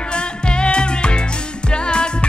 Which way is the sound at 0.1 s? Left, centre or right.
Left.